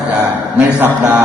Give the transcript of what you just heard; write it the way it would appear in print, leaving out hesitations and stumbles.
ในสัปดาห์